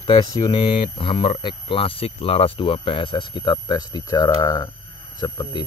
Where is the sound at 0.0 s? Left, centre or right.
Centre.